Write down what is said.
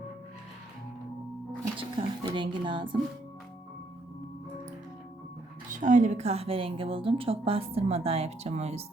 Açık kahverengi lazım. Şöyle bir kahverengi buldum. Çok bastırmadan yapacağım o yüzden.